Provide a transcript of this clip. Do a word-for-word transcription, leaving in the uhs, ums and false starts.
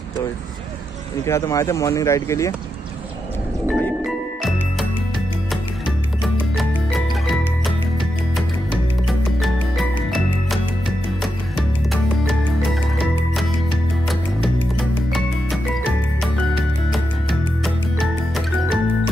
तो इनके साथ हम आए थे मॉर्निंग राइड के लिए। आइए।